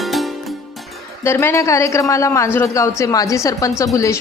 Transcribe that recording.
दरम्यान या कार्यक्रमाला मांजरोद गावचे माजी सरपंच भुलेश.